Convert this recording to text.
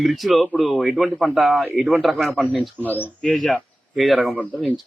మిర్చిలో ఇప్పుడు ఎటువంటి రకమైన పంట ఎంచుకున్నారు? తేజ. తేజ రకం పంట.